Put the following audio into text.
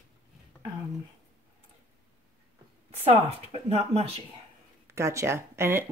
Soft, but not mushy. Gotcha. And